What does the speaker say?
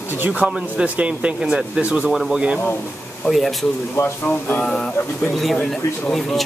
Did you come into this game thinking that this was a winnable game? Oh yeah, absolutely. We believe in each